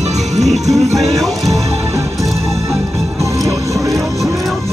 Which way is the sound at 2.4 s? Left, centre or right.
Right.